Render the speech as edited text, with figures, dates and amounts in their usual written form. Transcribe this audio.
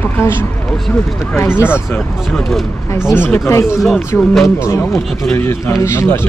Покажу. А у Сереги такая декорация. Серега, а здесь вот такие темненькие. А вот, которые есть на даче.